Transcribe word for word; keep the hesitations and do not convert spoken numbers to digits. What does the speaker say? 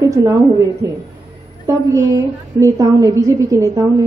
के चुनाव हुए थे, तब ये नेताओं ने, बीजेपी के नेताओं ने।